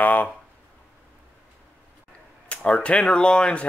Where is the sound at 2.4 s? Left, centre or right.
Centre.